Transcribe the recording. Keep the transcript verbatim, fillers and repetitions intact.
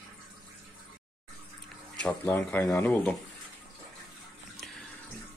Çatlağın kaynağını buldum.